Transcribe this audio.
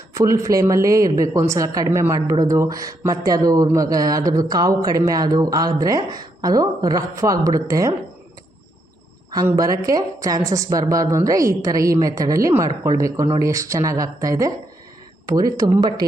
Full ಫ್ಲೇಮಲ್ಲೇ ಇರಬೇಕು. ಒಂದು ಸಲ ಕಡಿಮೆ ಮಾಡಿಬಿಡೋದು, ಮತ್ತು ಅದ್ರದ್ದು ಕಾವು ಕಡಿಮೆ ಅದು ಆದರೆ ಅದು ರಫ್ ಆಗಿಬಿಡುತ್ತೆ. ಹಂಗೆ ಬರೋಕ್ಕೆ ಚಾನ್ಸಸ್ ಬರಬಾರ್ದು ಅಂದರೆ ಈ ಥರ ಈ ಮೆಥಡಲ್ಲಿ ಮಾಡ್ಕೊಳ್ಬೇಕು. ನೋಡಿ, ಎಷ್ಟು ಚೆನ್ನಾಗಿ ಆಗ್ತಾಯಿದೆ ಪೂರಿ, ತುಂಬ.